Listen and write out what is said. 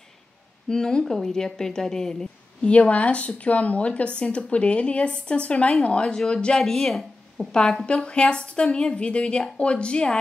Nunca eu iria perdoar ele. E eu acho que o amor que eu sinto por ele ia se transformar em ódio. Eu odiaria o Paco pelo resto da minha vida. Eu iria odiar.